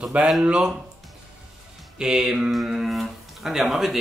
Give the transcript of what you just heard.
Bello. E andiamo a vedere.